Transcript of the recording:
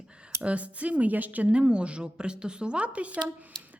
З цими я ще не можу пристосуватися.